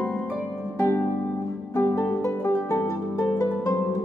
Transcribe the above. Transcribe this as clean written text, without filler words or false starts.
(no speech)